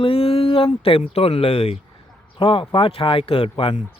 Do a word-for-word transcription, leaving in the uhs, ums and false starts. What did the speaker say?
ลืองเต็มต้นเลย เพราะฟ้าชายเกิดวัน